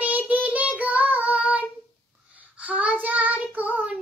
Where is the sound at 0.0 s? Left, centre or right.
Right.